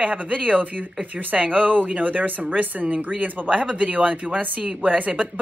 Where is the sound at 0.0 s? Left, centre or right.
Right.